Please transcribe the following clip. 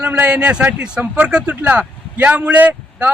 येण्यासाठी संपर्क तुटला. यामुळे.